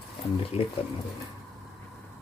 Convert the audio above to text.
อันเล็กๆก่อนนะครับ